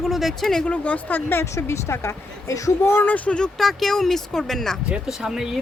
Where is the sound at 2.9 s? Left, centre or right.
Left.